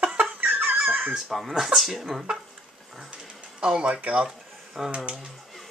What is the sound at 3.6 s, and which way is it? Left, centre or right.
Speech, right.